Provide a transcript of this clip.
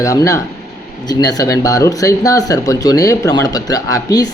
ગામના જિજ્ઞાસાબેન બારોટ સહિતના સરપંચોને પ્રમાણપત્ર આપી.